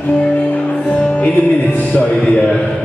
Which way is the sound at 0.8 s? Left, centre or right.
Left.